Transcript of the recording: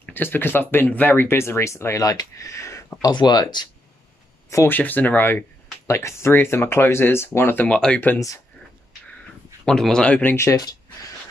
Just because I've been very busy recently, like, I've worked 4 shifts in a row, like 3 of them are closes, one of them were opens, one of them was an opening shift.